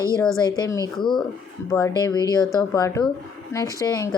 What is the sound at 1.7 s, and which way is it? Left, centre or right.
A woman's voice, centre.